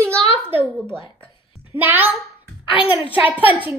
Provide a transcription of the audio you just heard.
Off the Oobleck. Now, I'm gonna try punching.